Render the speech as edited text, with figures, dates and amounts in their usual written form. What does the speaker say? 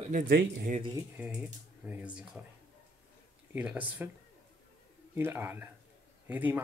لدي هذه هي أصدقائي، إلى أسفل إلى أعلى، هذه.